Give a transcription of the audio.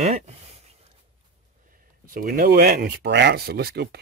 All right. So we know that one sprouts, so let's go